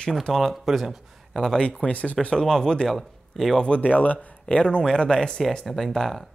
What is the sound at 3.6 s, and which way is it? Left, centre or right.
Speech, left.